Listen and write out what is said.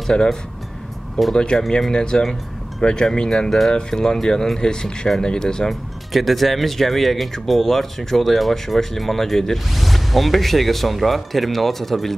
Tərəf. Orada gəmiyə minəcəm və gəmi ilə də Finlandiyanın Helsinki şəhərinə gedəcəm. Gedəcəyimiz gəmi yəqin ki bu olar, çünki o da yavaş-yavaş limana gedir. 15 dəqiqə sonra terminala çata bildim.